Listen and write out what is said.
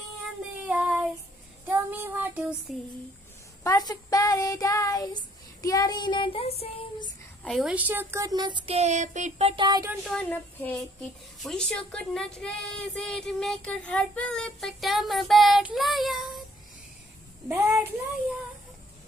In the eyes, tell me what you see. Perfect paradise, tearing at the seams. I wish you could not escape it, but I don't wanna fake it. Wish you could not raise it, make your heart believe, but I'm a bad liar, bad liar.